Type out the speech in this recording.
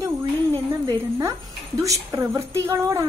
ഉള്ളിൽ നിന്നും വരുന്ന ദുഷ്പ്രവൃത്തികളോടാണ്.